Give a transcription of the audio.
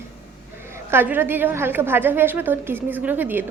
কাজুটা দিয়ে যখন হালকা ভাজা হয়ে আসবে তখন কিশমিশগুলোকে দিয়ে দেবো।